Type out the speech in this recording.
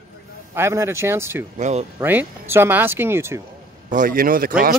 I haven't had a chance to. Well, right? So I'm asking you to. Well, you know the cost.